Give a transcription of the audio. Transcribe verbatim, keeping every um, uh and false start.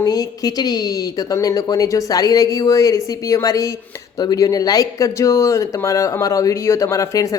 ખીચડી. તો તમને લોકોને જો સારી લાગી હોય રેસીપી અમારી, તો વિડીયોને લાઇક કરજો અને તમારા અમારો વિડીયો તમારા ફ્રેન્ડ.